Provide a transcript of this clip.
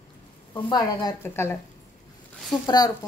ரொம்ப அழகாக இருக்குது கலர், சூப்பராக இருக்கும்.